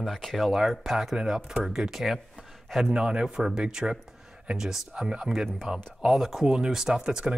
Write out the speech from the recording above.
That KLR, packing it up for a good camp, heading on out for a big trip, and just, I'm getting pumped. All the cool new stuff that's gonna